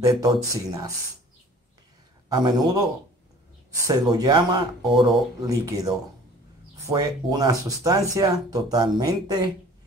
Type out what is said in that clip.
De toxinas. A menudo se lo llama oro líquido. Fue una sustancia totalmente